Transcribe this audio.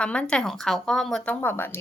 ความมั่นใจของเขาก็มดต้องบอกแบบนี้